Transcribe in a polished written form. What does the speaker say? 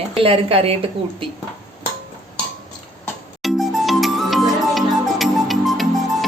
എല്ലാവരും കറിയായിട്ട് കൂട്ടി.